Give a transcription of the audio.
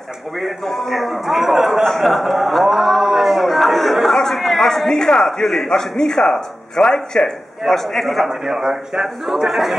En probeer het nog een keer. Drie pogingen. Als het niet gaat, jullie, als het niet gaat, gelijk zeggen. Als het echt niet gaat.